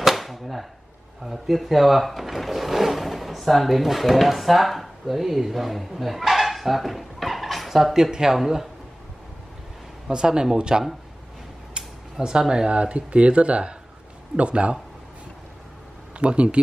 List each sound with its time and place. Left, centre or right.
0.0 s a sound: centre
1.2 s speech: centre
10.0 s speech: centre
16.2 s speech: right